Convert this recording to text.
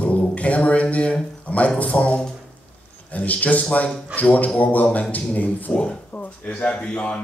Put a little camera in there, a microphone, and it's just like George Orwell, 1984. Is that beyond